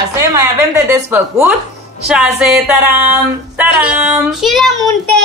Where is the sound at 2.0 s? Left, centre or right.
Centre.